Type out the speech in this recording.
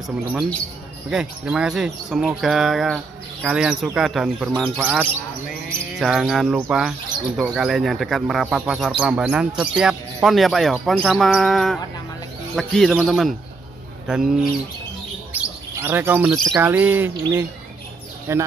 Teman-teman. Oke, terima kasih. Semoga kalian suka dan bermanfaat. Amin. Jangan lupa untuk kalian yang dekat merapat Pasar Prambanan setiap pon ya Pak ya, pon sama legi teman-teman. Dan recommended sekali ini, enak.